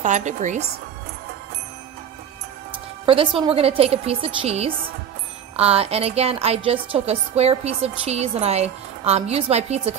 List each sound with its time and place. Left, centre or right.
0.0 s speech: right
3.1 s speech: centre